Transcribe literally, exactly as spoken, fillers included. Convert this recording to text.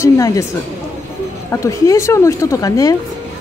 しれないです。あと冷え性の人とかね。